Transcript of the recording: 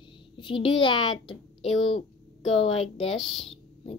If you do that, it will go like this.